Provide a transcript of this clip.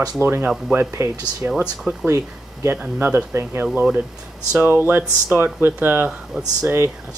Loading up web pages here. Let's quickly get another thing here loaded. So let's start with, let's say,